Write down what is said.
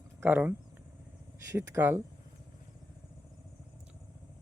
কারণ শীতকাল।